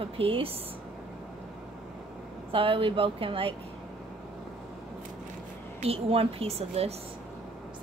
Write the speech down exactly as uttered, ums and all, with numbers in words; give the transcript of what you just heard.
A piece. So we both can like eat one piece of this.